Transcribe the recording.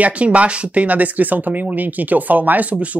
E aqui embaixo tem na descrição também um link em que eu falo mais sobre o